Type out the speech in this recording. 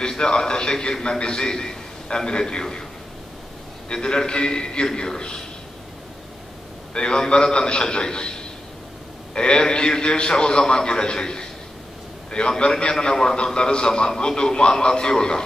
Biz de ateşe girmemizi emrediyor. Dediler ki girmiyoruz. Peygambere danışacağız. Eğer girdirse o zaman gireceğiz. Peygamberin yanına vardıkları zaman bu durumu anlatıyorlar.